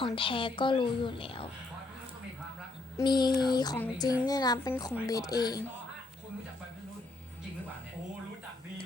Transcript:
ของแท้ก็รู้อยู่แล้ว มีของจริงด้วยนะ เป็นของเบสเอง คุณรู้จักบอยพิษณุจริงหรือเปล่าเนี่ย โอ้รู้จักดี